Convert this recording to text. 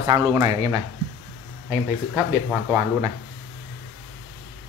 Sang luôn con này anh em này. Anh em thấy sự khác biệt hoàn toàn luôn này.